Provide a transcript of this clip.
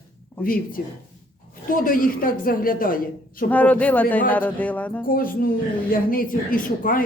Вівців. Хто до їх так заглядає? Щоб Народила та й обстригати народила. Да? кожну ягницю і шукають.